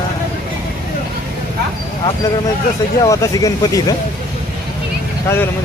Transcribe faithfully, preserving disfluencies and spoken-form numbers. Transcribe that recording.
आपल्याकडे म्हणजे जसं घ्यावा तसे गणपती इथं. काय झालं? म्हणजे.